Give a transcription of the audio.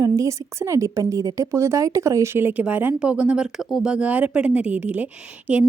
26-നെ depend ചെയ്തിട്ട് പുതുതായിട്ട് ക്രൊയേഷ്യയിലേക്ക് വരാൻ പോകുന്നവർക്ക് ഉപകാരപ്പെടുന്ന രീതിയിൽ.